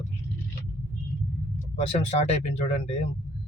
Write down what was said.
వర్షం స్టార్ట్ అయిపోయింది చూడండి.